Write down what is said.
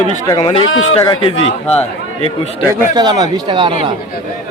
20 টাকা মানে 21 টাকা কেজি। হ্যাঁ। 21 টাকা। 21 টাকা নয়, 20 টাকা 8 আনা।